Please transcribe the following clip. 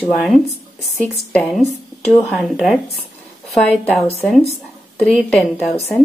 Ones, 6 tens, 2 hundreds, 5 thousands, 3 10,000.